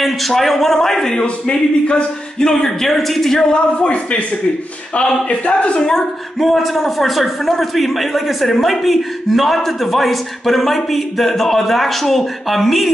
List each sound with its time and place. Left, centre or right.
0.0 s a man's voice: centre
1.2 s a man's voice: left
3.7 s speech: left
6.4 s speech: centre